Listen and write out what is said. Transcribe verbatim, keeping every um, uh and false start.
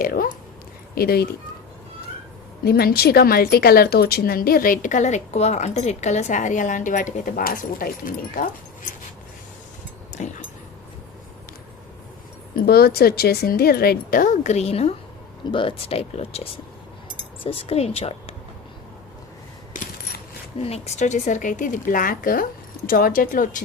ఇదో ఇది ఇది మంచిగా మల్టీ కలర్తో వచ్చిందండి. రెడ్ కలర్ ఎక్కువ, అంటే రెడ్ కలర్ శారీ అలాంటి వాటికైతే బాగా సూట్ అవుతుంది. ఇంకా బర్డ్స్ వచ్చేసింది, red green birds టైప్లో వచ్చేసింది. So screen shot. Next వచ్చేసరికి అయితే ఇది బ్లాక్ జార్జెట్లో వచ్చింది.